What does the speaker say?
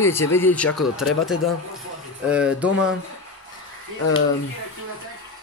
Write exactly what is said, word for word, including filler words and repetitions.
Budete vedieť, že ako to treba teda. E, doma. E,